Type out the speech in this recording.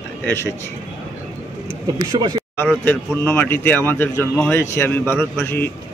এসেছি। তো বিশ্ববাসী ভারতের পূর্ণমাটিতে আমাদের জন্ম হয়েছে। আমি ভারতবাসী।